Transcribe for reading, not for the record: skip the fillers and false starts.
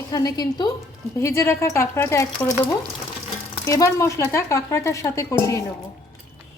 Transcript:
এখানে কিন্তু ভেজে রাখা কাঁকড়াটা অ্যাড করে দেবো। এবার মশলাটা কাঁকড়াটার সাথে কষিয়ে নেব।